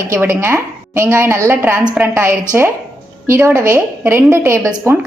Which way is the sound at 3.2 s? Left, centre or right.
Right.